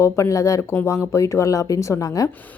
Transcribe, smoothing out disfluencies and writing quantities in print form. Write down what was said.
ஓப்பனில் தான் இருக்கும், வாங்க போயிட்டு வரலாம் அப்படின்னு சொன்னாங்க.